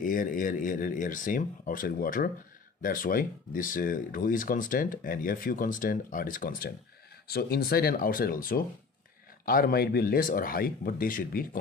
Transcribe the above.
Air, air, air, air, air, same, outside water. That's why this rho is constant and Fu constant, R is constant. So inside and outside also, R might be less or high, but they should be